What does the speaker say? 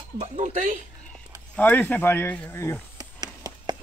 Não tem. Aí, sempre aí.